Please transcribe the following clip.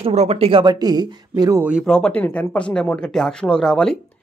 Property కాబట్టి మీరు ఈ ప్రాపర్టీని 10% అమౌంట్ కట్టి ఆక్షన్లోకి రావాలి.